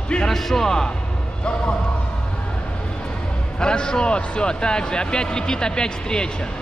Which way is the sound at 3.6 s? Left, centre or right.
Left.